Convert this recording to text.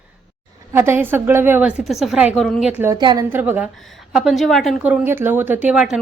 आता हे सगळं व्यवस्थित असं फ्राय करून घेतलं. त्यानंतर बघा, आपण जे वाटण करून घेतलं होतं ते वाटण.